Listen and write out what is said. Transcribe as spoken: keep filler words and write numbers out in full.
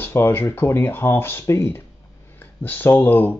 As far as recording at half speed. The solo.